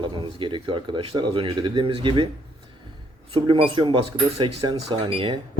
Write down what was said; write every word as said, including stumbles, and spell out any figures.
Ayarlamamız gerekiyor arkadaşlar. Az önce de dediğimiz gibi. Sublimasyon baskıda seksen saniye.